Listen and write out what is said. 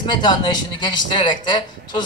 Hizmet anlayışını geliştirerek de Tuzla.